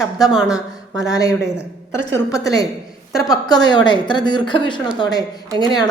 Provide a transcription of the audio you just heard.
ശബ്ദമാണ് മലാലയുടേത്. ഇത്ര ചെറുപ്പത്തിലെ, ഇത്ര പക്വതയോടെ, ഇത്ര ദീർഘവീക്ഷണത്തോടെ എങ്ങനെയാണ്